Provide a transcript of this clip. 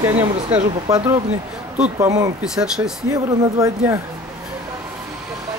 Я о нем расскажу поподробнее. Тут, по-моему, 56 евро на 2 дня.